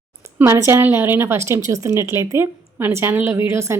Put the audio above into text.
మన ఛానల్ని ఎవరైనా ఫస్ట్ టైం చూస్తున్నట్లయితే మన ఛానల్లో వీడియోస్.